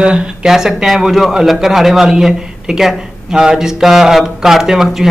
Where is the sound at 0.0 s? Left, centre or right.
Right.